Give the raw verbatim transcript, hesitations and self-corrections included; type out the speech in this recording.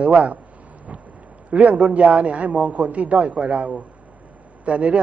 ว่า เรื่องดุนยาเนี่ยให้มองคนที่ด้อยกว่าเรา แต่ในเรื่อง